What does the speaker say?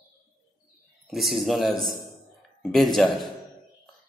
This is known as bell jar.